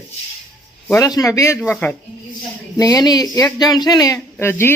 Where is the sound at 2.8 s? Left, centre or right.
Left.